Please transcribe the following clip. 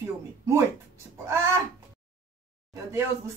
Filme. Muito. Tipo, ah! Meu Deus do